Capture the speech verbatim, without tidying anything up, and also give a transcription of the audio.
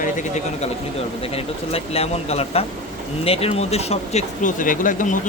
থেকে যে কোনো কালেকশন নিতে পারবেন। দেখেন, এটা হচ্ছে লাইট লেমন কালারটা, নেটের মধ্যে সবচেয়ে এক্সক্লুসিভ। এগুলো একদম নতুন।